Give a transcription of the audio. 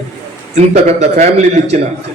ఇంత పెద్ద ఫ్యామిలీలు ఇచ్చిన.